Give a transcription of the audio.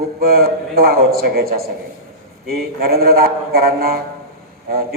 खूप आहोत सगळेच्या सगळे की नरेंद्र दाभोलकरांना.